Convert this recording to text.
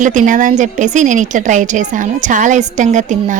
తినదని చెప్పేసి నేను ఇట్లా ట్రై చేశాను. చాలా ఇష్టంగా తిన్నారు.